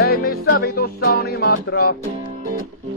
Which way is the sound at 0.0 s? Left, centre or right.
Left.